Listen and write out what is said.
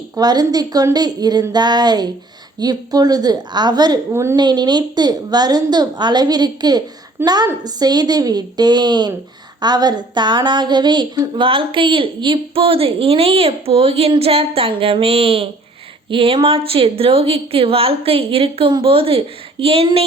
வருந்தி கொண்டு இருந்தாய். இப்பொழுது அவர் உன்னை நினைத்து வருந்தும் அளவிற்கு நான் செய்துவிட்டேன். அவர் தானாகவே வாழ்க்கையில் இப்போது இணைய போகின்றார் தங்கமே. ஏமாற்றிய துரோகிக்கு வாழ்க்கை இருக்கும்போது என்னை